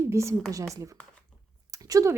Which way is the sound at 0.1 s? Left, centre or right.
Right.